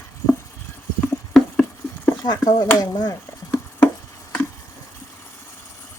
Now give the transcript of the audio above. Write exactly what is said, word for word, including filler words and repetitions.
กระทะเขาแรงมาก